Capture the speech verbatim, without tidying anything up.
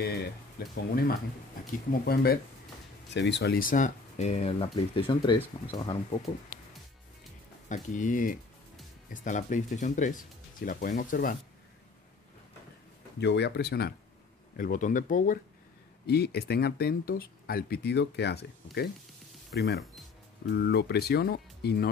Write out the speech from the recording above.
Eh, les pongo una imagen. Aquí, como pueden ver, se visualiza eh, la PlayStation tres. Vamos a bajar un poco. Aquí está la PlayStation tres, si la pueden observar. Yo voy a presionar el botón de power y estén atentos al pitido que hace, ¿ok? Primero, lo presiono y no